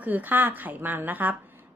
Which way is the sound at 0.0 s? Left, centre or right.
Right.